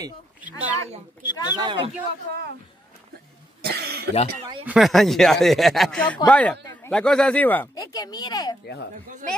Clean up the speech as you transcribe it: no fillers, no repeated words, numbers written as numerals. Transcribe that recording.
Vaya. Ya. Ya. Vaya, la cosa así va. Es que mire. Me